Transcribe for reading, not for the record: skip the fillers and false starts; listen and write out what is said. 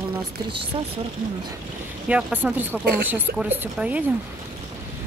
У нас 3 часа 40 минут. Я посмотрю, с какой мы сейчас скоростью поедем.